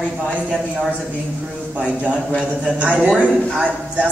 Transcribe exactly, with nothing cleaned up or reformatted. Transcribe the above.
Revised M E Rs are being approved by Dunn rather than the I board? didn't, I, that's.